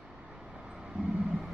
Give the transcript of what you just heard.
(no speech)